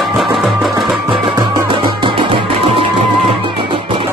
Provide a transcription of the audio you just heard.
(no speech)